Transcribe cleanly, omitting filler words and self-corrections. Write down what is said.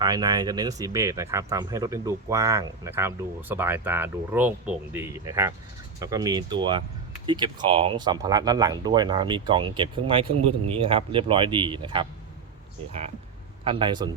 ภายในจะเน้นสีเบจนะครับทำให้รถดูกว้างนะครับ ดูสบายตาดูโล่งโปร่งดีนะครับ แล้วก็มีตัวที่เก็บของสัมภาระด้านหลังด้วยนะ มีกล่องเก็บเครื่องไม้เครื่องมือตรงนี้นะครับ เรียบร้อยดีนะครับ นี่ฮะ ท่านใดสน